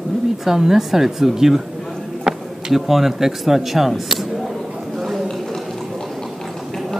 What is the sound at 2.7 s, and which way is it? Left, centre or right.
Speech, centre.